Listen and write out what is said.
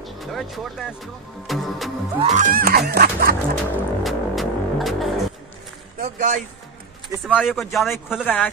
तो छोड़ते हैं इसको। तो गाइस इस बार ये कुछ ज़्यादा ही खुल गया है।